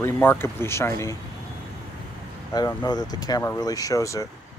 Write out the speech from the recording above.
Remarkably shiny. I don't know that the camera really shows it.